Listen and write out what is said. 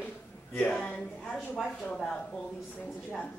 Yeah. And how does your wife feel about all these things that you have to